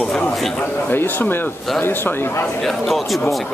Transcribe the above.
O vinho. É isso mesmo, tá? É isso aí. É, todos. Que bom.